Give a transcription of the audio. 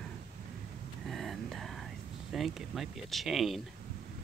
And I think it might be a chain.